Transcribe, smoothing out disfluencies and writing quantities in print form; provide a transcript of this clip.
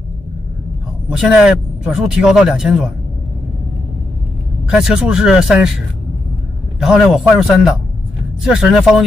好，我现在转速提高到2000转，看车速是30，然后呢，我换入3档，这时呢，发动机。